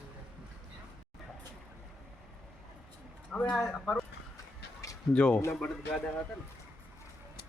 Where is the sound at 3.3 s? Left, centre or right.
Centre.